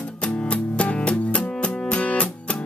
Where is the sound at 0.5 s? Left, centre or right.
Left.